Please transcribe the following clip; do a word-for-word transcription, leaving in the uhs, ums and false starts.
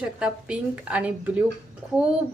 शकता, पिंक आणि ब्ल्यू खूप.